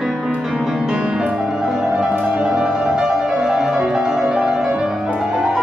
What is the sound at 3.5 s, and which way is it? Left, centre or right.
Music, centre.